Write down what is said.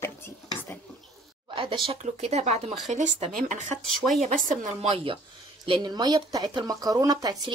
تقديم. استنى بقى، ده شكله كده بعد ما خلص. تمام. أنا خدت شوية بس من المية، لأن المية بتاعت المكرونه بتاعت.